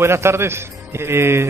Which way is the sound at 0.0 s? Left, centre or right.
Right.